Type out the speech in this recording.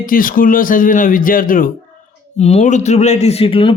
స్కూల్లో చదివిన విద్యార్థులు 3 ట్రిపుల్ IT సీట్లను.